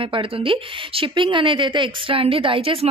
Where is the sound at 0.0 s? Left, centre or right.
Right.